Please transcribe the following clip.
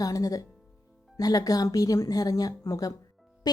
കാണുന്നത്. നല്ല ഗാംഭീര്യം നിറഞ്ഞ മുഖം.